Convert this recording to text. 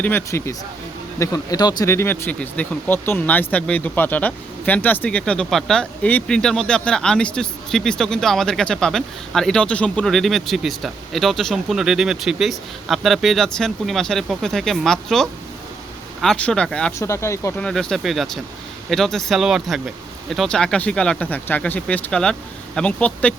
Readymade three piece. দেখুন, এটা হচ্ছে readymade three piece. দেখুন কত নাইস থাকবে এই দোপাট্টাটা, ফ্যান্টাস্টিক একটা দোপাট্টা। এই প্রিন্টার মধ্যে আপনারা আনস্টিচ থ্রি পিসটাও কিন্তু আমাদের কাছে পাবেন। আর এটা হচ্ছে সম্পূর্ণ রেডিমেড থ্রি পিসটা, এটা হচ্ছে সম্পূর্ণ readymade three piece. আপনারা পেয়ে যাচ্ছেন পূর্ণিমা শাড়ির পক্ষ থেকে মাত্র 800 টাকায়। 800 টাকায় এই কটনের ড্রেসটা পেয়ে যাচ্ছেন। এটা হচ্ছে সালোয়ার থাকবে, এটা হচ্ছে আকাশি কালারটা থাকছে, আকাশি পেস্ট কালার। এবং প্রত্যেক